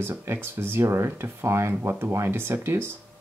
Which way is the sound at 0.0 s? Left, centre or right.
Right.